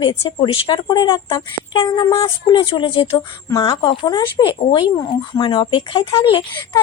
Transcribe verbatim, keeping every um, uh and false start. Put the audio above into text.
বেছে পরিষ্কার করে রাখতাম, কেননা মা স্কুলে চলে যেত, মা কখন আসবে ওই মানে অপেক্ষায় থাকলে।